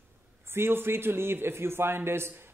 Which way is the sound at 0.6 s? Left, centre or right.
Right.